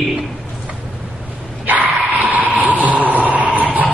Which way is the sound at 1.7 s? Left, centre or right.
Right.